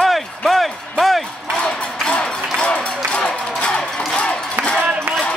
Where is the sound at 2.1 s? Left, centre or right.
Left.